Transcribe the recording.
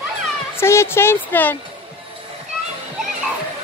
So you change then.